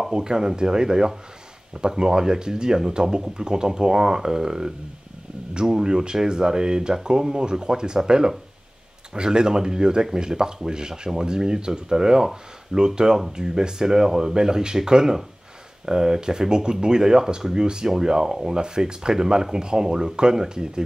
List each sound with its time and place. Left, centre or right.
0.1 s speech: right
9.1 s speech: right